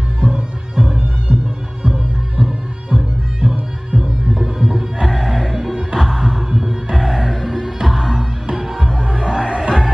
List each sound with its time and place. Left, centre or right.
0.2 s music: right
4.6 s music: centre
5.9 s heart sounds: centre
6.6 s music: right
7.0 s music: centre
9.0 s music: right